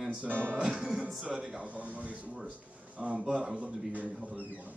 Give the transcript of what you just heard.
And so I think alcohol makes it worse. But I would love to be here and help other people have.